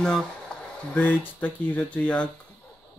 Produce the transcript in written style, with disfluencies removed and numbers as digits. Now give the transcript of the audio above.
Być takich rzeczy jak.